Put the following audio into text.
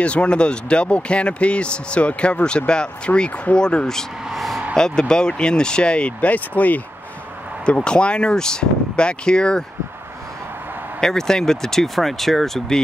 Is one of those double canopies, so it covers about 3/4 of the boat in the shade. Basically, the recliners back here, everything but the two front chairs would be